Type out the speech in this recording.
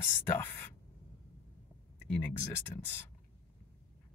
Stuff in existence.